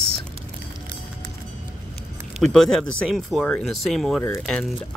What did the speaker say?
We both have the same four in the same order, and